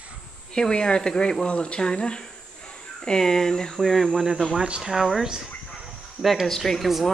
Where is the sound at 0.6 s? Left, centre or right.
Left.